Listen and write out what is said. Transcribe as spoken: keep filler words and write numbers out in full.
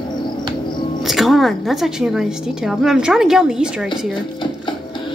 It's gone. That's actually a nice detail. I'm, I'm trying to get on the Easter eggs here.